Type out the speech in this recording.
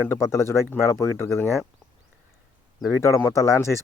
10 லட்ச ரூபாய்க்கு மேலே போய்கிட்டு இருக்குதுங்க. இந்த வீட்டோட மொத்த லேண்ட் சைஸ்.